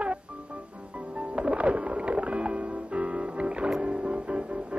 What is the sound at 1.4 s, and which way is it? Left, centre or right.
Music, right.